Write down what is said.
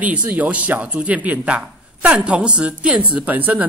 力是由小逐渐变大，但同时电子本身的。